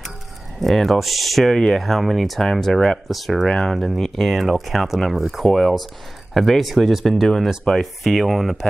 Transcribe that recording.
And I'll show you how many times I wrap this around in the end. I'll count the number of coils. I've basically just been doing this by feel in the